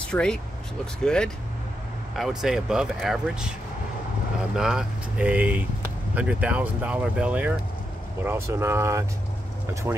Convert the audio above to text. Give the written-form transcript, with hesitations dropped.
Straight, she looks good. I would say above average. I'm not a $100,000 Belair, but also not a 20.